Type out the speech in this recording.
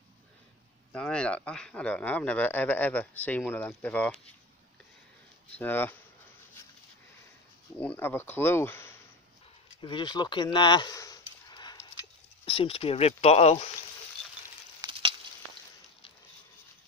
I mean, I don't know, I've never ever ever seen one of them before. So, won't have a clue. If you just look in there, seems to be a rib bottle.